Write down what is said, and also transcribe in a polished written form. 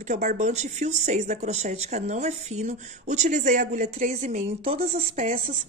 Porque o barbante fio 6 da Crochetica não é fino. Utilizei a agulha 3,5 em todas as peças.